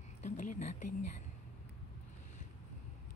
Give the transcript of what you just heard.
Tanggalin natin yan.